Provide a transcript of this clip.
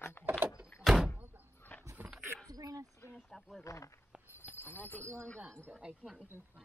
Okay, hold on. Sabrina, Sabrina, stop wiggling. I'm gonna get you undone, but I can't even find.